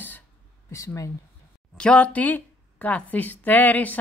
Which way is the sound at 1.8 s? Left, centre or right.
Centre.